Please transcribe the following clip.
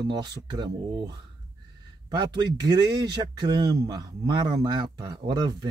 Nosso clamor. Para a tua igreja clama, Maranata, ora vem.